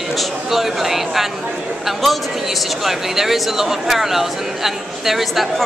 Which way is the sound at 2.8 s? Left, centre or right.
Centre.